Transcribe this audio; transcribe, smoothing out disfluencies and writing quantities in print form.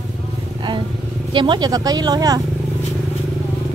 À, chị mới cho tao cái lô ha.